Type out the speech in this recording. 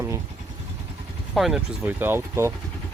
Fajne, przyzwoite autko.